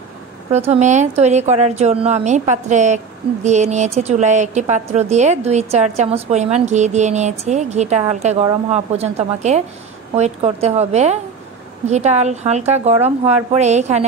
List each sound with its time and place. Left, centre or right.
0.5 s a woman's voice: right